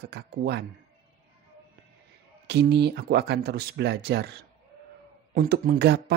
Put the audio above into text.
Kekakuan. Kini aku akan terus belajar untuk menggapai.